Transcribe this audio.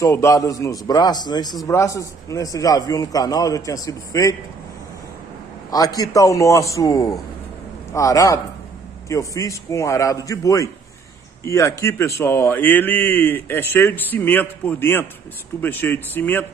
Soldadas nos braços, né? Esses braços, né, você já viu no canal, já tinha sido feito. Aqui tá o nosso arado, que eu fiz com arado de boi. E aqui, pessoal, ó, ele é cheio de cimento por dentro. Esse tubo é cheio de cimento.